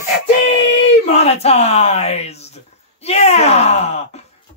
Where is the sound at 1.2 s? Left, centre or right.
Centre.